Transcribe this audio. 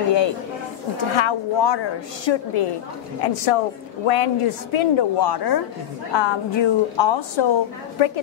How water should be. And so when you spin the water, you also break it.